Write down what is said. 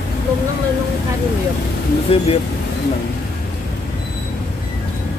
ភ្នំហ្នឹងនៅក្នុងខេត្តសៀមរាប សៀមរាបហ្នឹង។